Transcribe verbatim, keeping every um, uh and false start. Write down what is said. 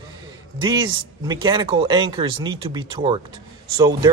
These mechanical anchors need to be torqued. So there